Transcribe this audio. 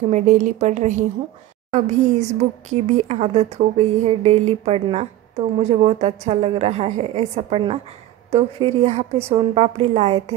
मैं डेली पढ़ रही हूँ। अभी इस बुक की भी आदत हो गई है डेली पढ़ना, तो मुझे बहुत अच्छा लग रहा है ऐसा पढ़ना। तो फिर यहाँ पे सोन पापड़ी लाए थे।